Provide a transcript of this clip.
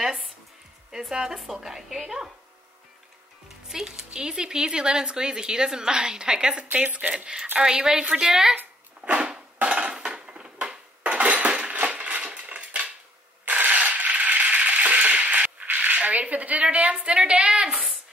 This is this little guy. Here you go. See? Easy peasy lemon squeezy. He doesn't mind. I guess it tastes good. All right, you ready for dinner? Are you ready for the dinner dance? Dinner dance!